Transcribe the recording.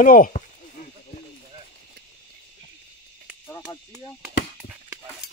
Hello.